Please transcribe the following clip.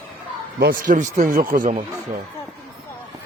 Başka bir isteğiniz yok o zaman. Sağ ol.